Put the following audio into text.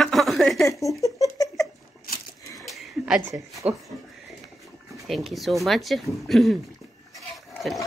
अच्छा, thank you so much.